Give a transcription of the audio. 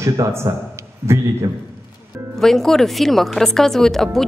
Считаться великим. Военкоры в фильмах рассказывают о